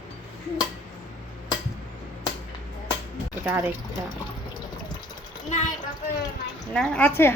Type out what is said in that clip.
এটা আরেকটা। না আছে।